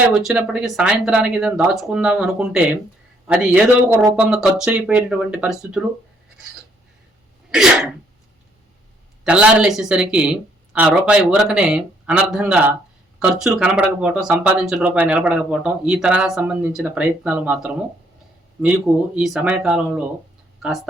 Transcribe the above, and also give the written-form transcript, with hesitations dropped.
వచ్చినప్పటికీ సాయంత్రానికి ఏదైనా దాచుకుందాం అనుకుంటే అది ఏదో ఒక రూపంగా ఖర్చు అయిపోయేటటువంటి పరిస్థితులు. తెల్లారలేసేసరికి ఆ రూపాయి ఊరకనే అనర్థంగా ఖర్చులు కనబడకపోవటం, సంపాదించిన రూపాయి నిలబడకపోవటం, ఈ తరహా సంబంధించిన ప్రయత్నాలు మాత్రము మీకు ఈ సమయకాలంలో కాస్త.